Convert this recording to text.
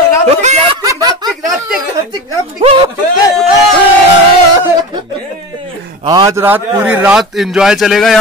आज रात पूरी रात एंजॉय चलेगा।